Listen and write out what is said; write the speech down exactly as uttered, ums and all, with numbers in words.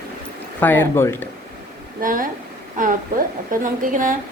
Fire bolt. ഇതാണ് app. അപ്പം നമുക്കിങ്ങനെ.